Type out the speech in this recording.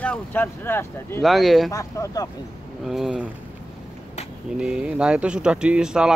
Hujan deras, jadi Lah nggih. Pas cocok. Ini, nah itu sudah diinstalasi.